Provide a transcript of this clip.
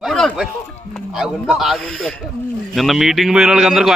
నిన్న మీటింగ్ పోయిన వాళ్ళకి అందరికి.